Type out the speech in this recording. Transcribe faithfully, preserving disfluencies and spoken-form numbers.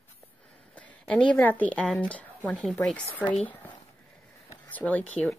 And even at the end, when he breaks free, it's really cute.